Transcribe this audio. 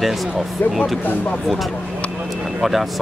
Of multiple voting and other.